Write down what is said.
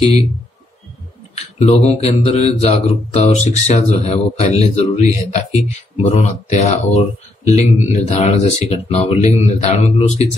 कि लोगों के अंदर जागरूकता और शिक्षा जो है वो फैलनी जरूरी है, ताकि भ्रूण हत्या और लिंग निर्धारण जैसी घटनाओं पर, लिंग निर्धारण मतलब उसकी।